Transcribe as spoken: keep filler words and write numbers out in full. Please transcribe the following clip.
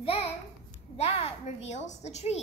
Then that reveals the tree.